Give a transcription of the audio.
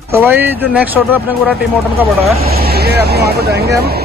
तो भाई जो नेक्स्ट ऑर्डर अपने को बड़ा टिम हॉर्टन का बड़ा है, ठीक है, अभी वहाँ पर जाएंगे हम।